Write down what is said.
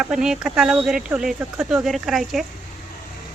आपण हे खताला वगैरे ठेवले, याचं खत वगैरे करायचे.